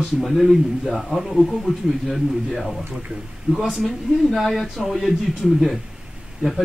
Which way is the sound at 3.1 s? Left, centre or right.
Right.